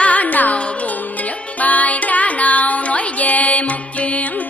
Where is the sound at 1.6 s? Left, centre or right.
Left.